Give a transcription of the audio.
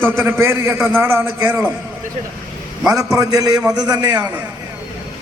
പേര് കേട്ട നാടാണ് കേരളം. മലപ്പുറം ജില്ലയും അത് തന്നെയാണ്.